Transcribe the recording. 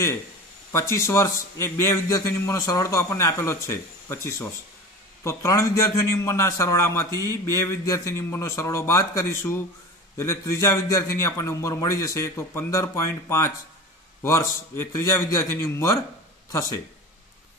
25 વર્ષ એ બે વિદ્યાર્થીઓની ઉંમરનો સરવાળો તો આપણને આપેલો જ છે 25 વર્ષ. તો ત્રણ વિદ્યાર્થીઓની ઉંમરના સરવાળામાંથી બે વિદ્યાર્થીની ઉંમરનો સરવાળો બાદ કરીશું એટલે ત્રીજા વિદ્યાર્થીની આપણને ઉંમર મળી જશે. તો 15.5 વર્ષ એ ત્રીજા વિદ્યાર્થીની ઉંમર થશે.